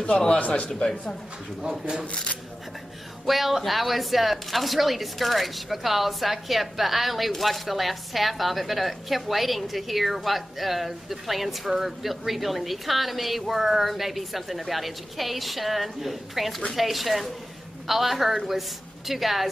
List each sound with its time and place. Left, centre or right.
0.3 s a man's voice: left
1.6 s speech: right
3.3 s speech: centre